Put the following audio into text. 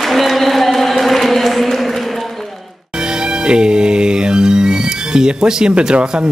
Y después siempre trabajando.